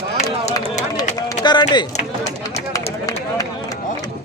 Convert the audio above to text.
ఇంకా రండి.